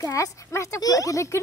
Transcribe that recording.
Guys, meh ceblok gini.